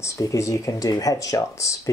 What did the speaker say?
Because you can do headshots.